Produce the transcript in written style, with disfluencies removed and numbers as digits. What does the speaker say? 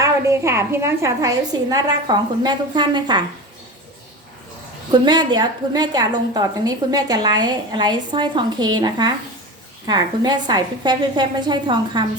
สวัสดีค่ะ พี่น้องชาวไทย FC น่ารักของคุณแม่ทุกท่านนะคะ คุณแม่เดี๋ยวคุณแม่จะลงต่อตรงนี้คุณแม่จะไลฟ์สร้อยทองเคนะคะ ค่ะ คุณแม่ใส่พี่แป๊บพี่แป๊บไม่ใช่ทองคำ